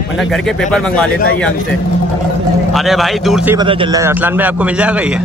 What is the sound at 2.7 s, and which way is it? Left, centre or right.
A man's voice, centre.